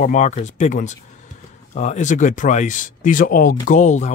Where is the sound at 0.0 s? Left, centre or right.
Left.